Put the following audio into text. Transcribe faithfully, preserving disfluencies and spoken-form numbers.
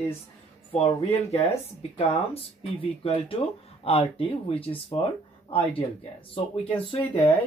Is for real gas becomes P V equal to R T, which is for ideal gas. So we can say that.